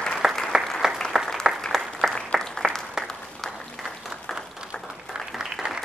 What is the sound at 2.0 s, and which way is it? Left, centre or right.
Applause, right.